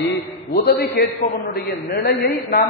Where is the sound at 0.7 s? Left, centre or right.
Left.